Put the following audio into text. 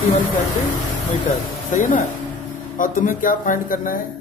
1 centimetre, सही है ना। और तुम्हें क्या फाइंड करना है?